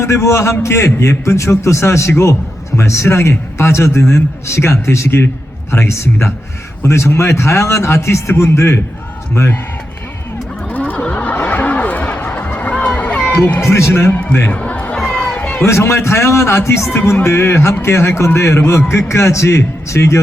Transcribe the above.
랑데부와 함께 예쁜 추억도 쌓으시고 정말 스랑에 빠져드는 시간 되시길 바라겠습니다. 오늘 정말 다양한 아티스트 분들 정말 뭐 부르시나요? 네. 오늘 정말 다양한 아티스트 분들 함께 할 건데 여러분 끝까지 즐겨.